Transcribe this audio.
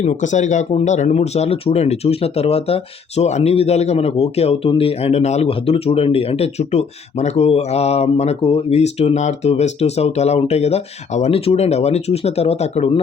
ఒక్కసారి కాకుండా 2-3 సార్లు చూడండి. చూసిన తర్వాత సో అన్ని విధాలుగా మనకు ఓకే అవుతుంది. అండ్ 4 హద్దులు చూడండి. అంటే చుట్టూ మనకు east, north, west, south అలా ఉంటాయి కదా, అవన్నీ చూడండి. అవన్నీ చూసిన తర్వాత అక్కడ ఉన్న